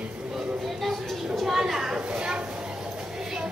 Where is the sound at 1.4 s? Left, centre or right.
Centre.